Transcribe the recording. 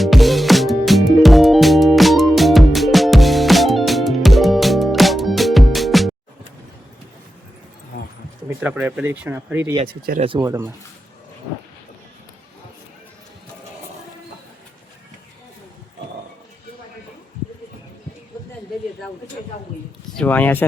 તો મિત્રો, આપણે પ્રદક્ષિણા ફરી રહ્યા છીએ અત્યારે. જુઓ તમે. જો અહીંયા છે.